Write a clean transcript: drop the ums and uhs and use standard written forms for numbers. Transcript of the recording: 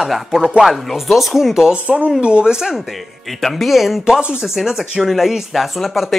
Por lo cual los dos juntos son un dúo decente. Y también todas sus escenas de acción en la isla son la parte